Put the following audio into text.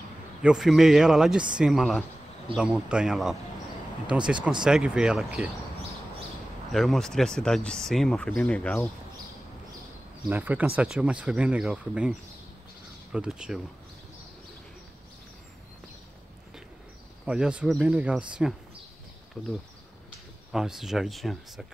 Eu filmei ela lá de cima, lá, da montanha lá. Então vocês conseguem ver ela aqui. E aí eu mostrei a cidade de cima, foi bem legal. Né? Foi cansativo, mas foi bem legal, foi bem produtivo. Olha, a rua é bem legal assim, ó. Todo... Ó, esse jardim, essa